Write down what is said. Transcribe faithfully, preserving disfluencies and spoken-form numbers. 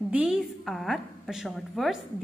These are short words.